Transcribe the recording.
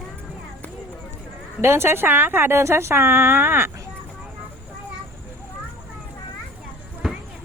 เดินช้าๆค่ะ เดินช้าๆ